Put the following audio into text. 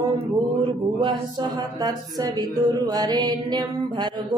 ॐ भूर्भुवः स्वः तत्सवितुर्वरेण्यं भर्गो।